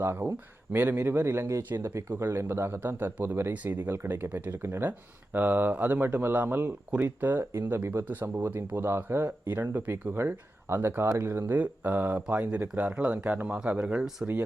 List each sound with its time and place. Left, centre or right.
0.0 s speech: right
4.3 s speech: right
4.6 s speech: right
11.5 s speech: right